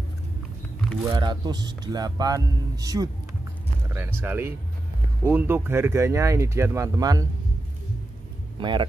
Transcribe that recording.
208 shoot. Keren sekali. Untuk harganya ini dia teman-teman. Merek.